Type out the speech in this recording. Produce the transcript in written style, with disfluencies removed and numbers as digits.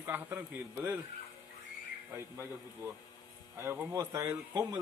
Carro tranquilo, beleza? Aí como é que ele ficou. Aí eu vou mostrar ele como.